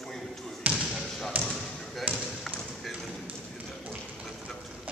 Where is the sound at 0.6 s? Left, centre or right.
Right.